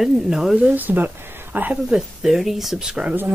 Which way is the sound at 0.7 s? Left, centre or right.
Right.